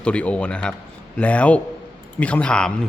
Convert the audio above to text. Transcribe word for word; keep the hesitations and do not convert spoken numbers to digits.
Studio นะครับ แล้วมีคำถามอยู่